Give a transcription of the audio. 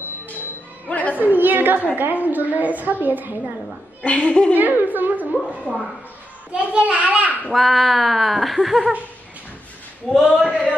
我那个是你那个和刚才做的差别太大了吧？你怎么这么滑？姐姐来了！哇！我也要。